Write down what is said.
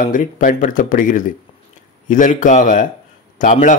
Concrete பயன்படுத்தப்படுகிறது. இதற்காக தமிழக.